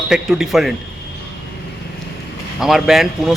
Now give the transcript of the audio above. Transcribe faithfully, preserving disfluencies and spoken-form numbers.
একটু ডিফারেন্ট। আমার ব্যান্ড পুনঃ।